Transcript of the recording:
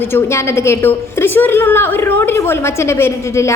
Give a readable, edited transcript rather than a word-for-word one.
ഞാനത് കേട്ടു. തൃശ്ശൂരിലുള്ള ഒരു റോഡിന് പോലും അച്ഛന്റെ പേരിട്ടിട്ടില്ല.